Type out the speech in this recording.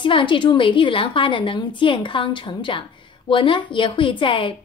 希望这株美丽的兰花呢能健康成长。我呢也会在。